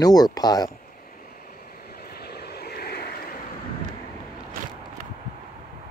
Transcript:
Manure pile.